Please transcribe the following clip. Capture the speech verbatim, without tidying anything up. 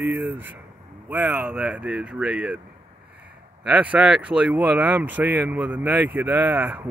Is. Wow, that is red. That's actually what I'm seeing with the naked eye.